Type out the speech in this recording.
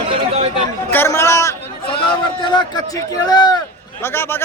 करमाळा. सदावर्तेला कच्ची केळ. बघा बघा.